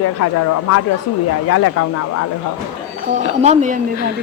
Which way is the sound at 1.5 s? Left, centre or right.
Left.